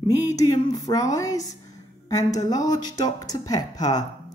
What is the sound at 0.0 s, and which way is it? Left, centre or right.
A woman's voice, centre.